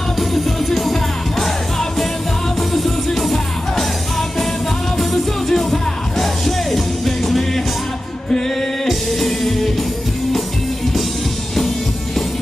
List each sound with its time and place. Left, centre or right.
0.3 s music: centre
5.5 s music: centre
8.3 s music: left
8.8 s music: centre